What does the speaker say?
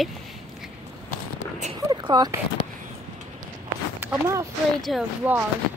10 o'clock. I'm not afraid to vlog.